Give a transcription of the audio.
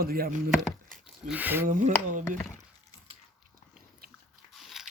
Ya bunları. Korona olabilir.